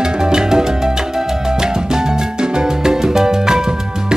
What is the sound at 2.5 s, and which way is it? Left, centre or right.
Music, right.